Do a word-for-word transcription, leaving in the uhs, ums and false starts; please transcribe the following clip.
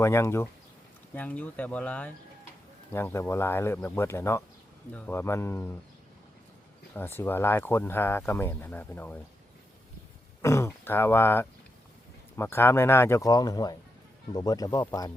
ว่ายังอยู่ ยังอยู่แต่บ่หลาย ยังแต่บ่หลายเริ่มจากเบิดแล้วเนาะ โดย เพราะว่ามันอ่าสิว่าหลายคนหาก็แม่นหั้นนะพี่น้องเอ้ย ถ้าว่ามาค้ามในหน้าเจ้าของนี่ห่วยบ่เบิดแล้วบ่ปาน